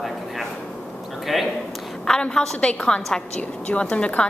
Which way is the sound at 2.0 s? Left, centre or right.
Centre.